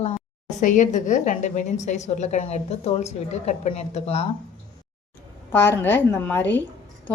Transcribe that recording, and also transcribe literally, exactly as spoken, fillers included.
செய்யறதுக்கு ரெண்டு medium size உருளைக்கிழங்கு எடுத்து தோல் சீவிட்டு கட் பண்ணி எடுத்துக்கலாம். பாருங்கள், இந்த மாதிரி.